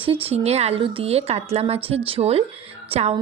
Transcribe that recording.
ঝিঙে আলু দিয়ে কাতলা মাছের ঝোল, চাউমিন।